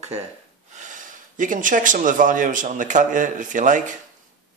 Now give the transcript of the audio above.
Okay. You can check some of the values on the calculator if you like.